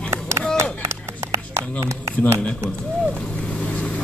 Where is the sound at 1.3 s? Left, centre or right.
Right.